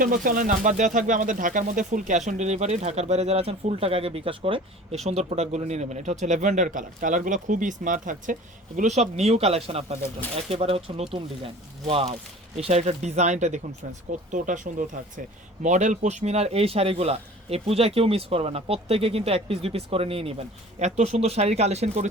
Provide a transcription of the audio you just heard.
বক্সে online number দেওয়া থাকবে। আমাদের ঢাকার মধ্যে full cash on delivery, ঢাকার বাইরে যারা আছেন ফুল টাকা আগে বিকাশ করে এই সুন্দর প্রোডাক্টগুলো নিয়ে নেবেন। এটা হচ্ছে ল্যাভেন্ডার কালার, কালারগুলো খুবই স্মার্ট থাকছে। এগুলো সব নিউ কালেকশন আপনাদের জন্য, একেবারে হচ্ছে নতুন ডিজাইন। ওয়াও, এই শাড়িটার ডিজাইনটা দেখুন ফ্রেন্ডস, কতটা সুন্দর থাকছে। মডেল পশমিনার এই শাড়িগুলা এই পূজায় কেউ মিস করবে না, প্রত্যেকে কিন্তু এক পিস দুই পিস করে নিয়ে নেবেন। এত সুন্দর শাড়ির কালেকশন করেছি।